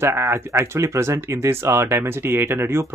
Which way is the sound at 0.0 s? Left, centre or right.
Right.